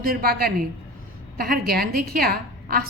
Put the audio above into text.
বাগানে। তাহার জ্ঞান দেখিয়া।